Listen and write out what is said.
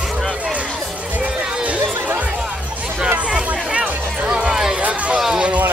All right, have fun.